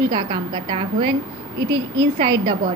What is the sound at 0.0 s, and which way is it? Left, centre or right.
A woman's voice, centre.